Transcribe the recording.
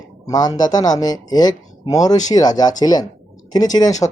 মান্ধাতা নামে এক মহর্ষি রাজা ছিলেন। তিনি ছিলেন।